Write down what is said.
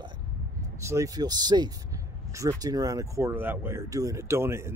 So they feel safe drifting around a corner that way or doing a donut in.